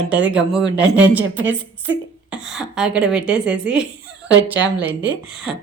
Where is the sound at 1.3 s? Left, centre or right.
Right.